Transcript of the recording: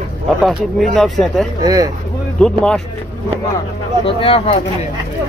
A partir de 1.900, é? É. Tudo macho. Tudo macho. Só tem a vaca mesmo.